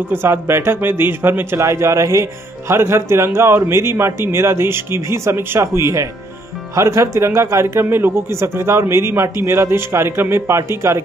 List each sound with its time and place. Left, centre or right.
0.1 s a man's voice: right
1.6 s a man's voice: right